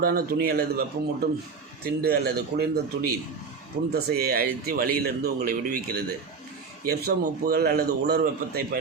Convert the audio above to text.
சூடான துணி அல்லது வெப்பமூட்டும் திண்டு அல்லது குளிர்ந்த துணி புன்தசையை அழுத்தி வலியிலிருந்து உங்களை விடுவிக்கிறது. எப்சம் உப்புகள் அல்லது உலர் வெப்பத்தை.